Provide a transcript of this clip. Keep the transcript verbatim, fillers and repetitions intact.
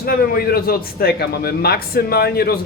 Zaczynamy, moi drodzy, od steka. Mamy maksymalnie.